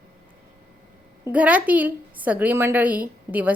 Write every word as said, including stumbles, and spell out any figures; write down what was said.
घरातील सगळी मंडळी दिवस.